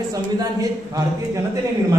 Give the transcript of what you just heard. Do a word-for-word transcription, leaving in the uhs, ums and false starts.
संविधान हे भारतीय जनतेने निर्माण.